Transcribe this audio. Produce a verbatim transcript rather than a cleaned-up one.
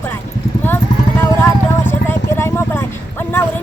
आहे. मग नवरा अठरा वर्षाचा आहे, फिराय मोकळा आहे, पण नवऱ्याने.